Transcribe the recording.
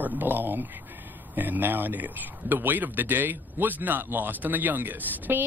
It belongs, and now it is. The weight of the day was not lost on the youngest. Me.